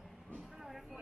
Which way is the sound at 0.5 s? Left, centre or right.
Centre.